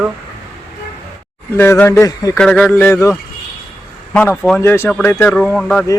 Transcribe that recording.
లేదండి, ఇక్కడ కూడా లేదు. మనం ఫోన్ చేసినప్పుడైతే రూమ్ ఉండదు.